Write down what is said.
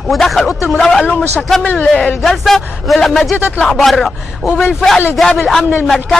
ودخل أوضة المداوله قال لهم مش هكمل الجلسة غير لما دي تطلع بره، وبالفعل جاب الأمن المركزي.